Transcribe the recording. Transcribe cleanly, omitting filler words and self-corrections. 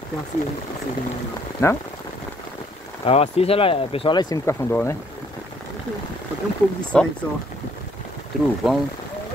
Tem Assis não. Não? A Assis, ela, o pessoal lá em cima do Cafundó, né? Só tem um pouco de sangue só. Trovão.